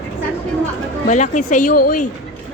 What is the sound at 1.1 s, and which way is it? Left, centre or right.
Speech, left.